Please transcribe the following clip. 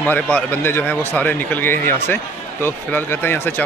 हमारे बंदे जो हैं वो सारे निकल गए हैं यहाँ से। तो फिलहाल कहते हैं यहाँ से।